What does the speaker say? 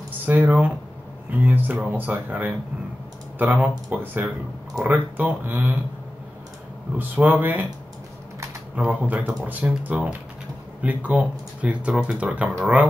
0. Y este lo vamos a dejar en trama, puede ser correcto. Luz suave, lo bajo un 30%. Aplico, filtro, filtro de Camera Raw.